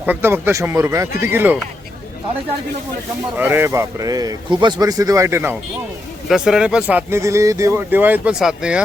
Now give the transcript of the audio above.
फक्त फक्त 100 रुपये. किती किलो? 4.5 किलो बोले, 100. अरे बापरे, खूपच परिस्थिती वाईट आहे ना हो. दसऱ्याने पण साथ नाही दिली, दिवाळीत पण साथ नाही. हा.